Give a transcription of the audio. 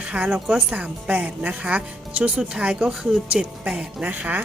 คะแล้วก็ 38 นะคะ ชุดสุดท้ายก็คือ 78 นะคะ